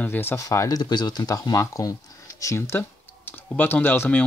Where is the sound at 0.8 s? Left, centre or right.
Left.